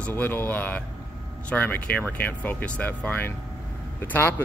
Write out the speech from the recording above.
Is a little, sorry my camera can't focus that fine. The top of